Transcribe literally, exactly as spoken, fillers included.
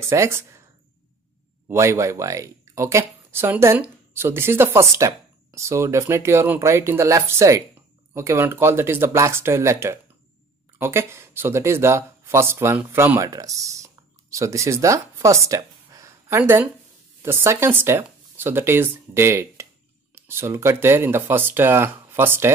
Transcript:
X Y Y Y. Okay, so and then so this is the first step. So definitely you are going to write in the left side. Okay, we want to call that is the black style letter. Okay, so that is the first one, from address. So this is the first step. And then the second step, so that is date. So look at there in the first uh, first step.